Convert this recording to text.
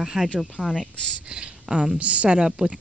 Hydroponics setup with